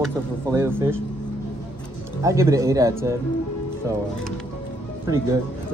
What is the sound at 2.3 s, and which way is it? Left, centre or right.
Speech, centre.